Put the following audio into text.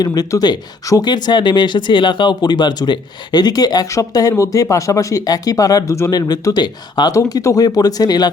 মৃত্যুতে শোকের ছায়া নেমে এসেছে এলাকা ও পরিবার জুড়ে। এদিকে এক সপ্তাহের মধ্যে পাশাপাশি একই পাড়ার দুজনের মৃত্যুতে আতঙ্কিত হয়ে পড়েছেন এলাকা।